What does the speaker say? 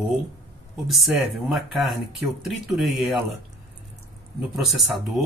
Observe, uma carne que eu triturei ela no processador.